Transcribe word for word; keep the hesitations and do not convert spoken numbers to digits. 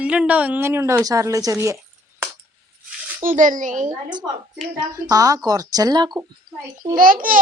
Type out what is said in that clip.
ഉണ്ടാവും, എങ്ങനെയുണ്ടാവും ചാറില് ചെറിയ. ഇതല്ലേ? ആ, കുറച്ചെല്ലാക്കും. ഇതൊക്കെ.